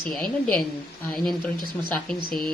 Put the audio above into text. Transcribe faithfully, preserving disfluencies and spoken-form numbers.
Si ano din, uh, inintroduce mo sa akin si.